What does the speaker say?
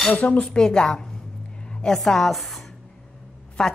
Nós vamos pegar essas